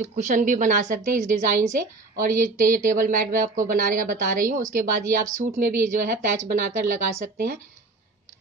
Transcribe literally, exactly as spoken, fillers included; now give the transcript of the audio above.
Cushion भी बना सकते हैं इस डिज़ाइन से। और ये टे, टेबल मैट मैं आपको बनाने का बता रही हूँ। उसके बाद ये आप सूट में भी जो है पैच बनाकर लगा सकते हैं।